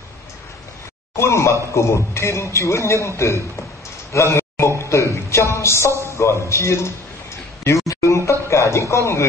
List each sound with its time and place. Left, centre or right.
1.1 s a man's voice: left
4.1 s a sound: left
6.0 s a man's voice: left
7.9 s music: left
8.3 s speech: left